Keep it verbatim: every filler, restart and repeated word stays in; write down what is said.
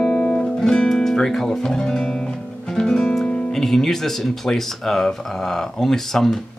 It's very colorful. And you can use this in place of uh, only some